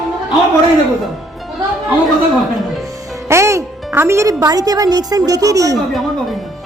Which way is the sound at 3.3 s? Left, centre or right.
Right.